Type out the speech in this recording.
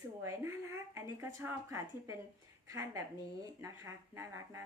สวยน่ารัก อันนี้ก็ชอบค่ะที่เป็นคาดแบบนี้นะคะ น่ารักน่า